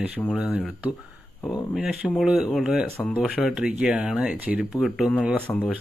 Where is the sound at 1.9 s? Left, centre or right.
Centre.